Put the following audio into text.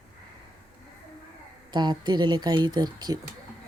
താത്തിടലെ കൈ തെറിക്കും.